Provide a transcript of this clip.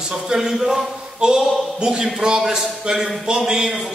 Software libero, o book in progress, quelli un po' meno.